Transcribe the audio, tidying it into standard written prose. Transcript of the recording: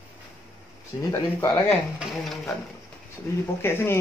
Sini tak boleh buka lah kan. Ini tak. So, di poket sini.